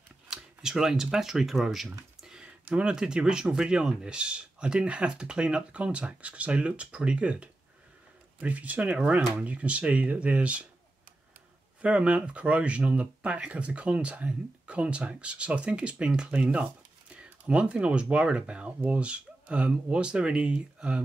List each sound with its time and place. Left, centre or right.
0.3 s speech: centre
2.1 s a sound: centre
2.4 s speech: centre
11.8 s speech: right
17.1 s a sound: right
18.1 s speech: right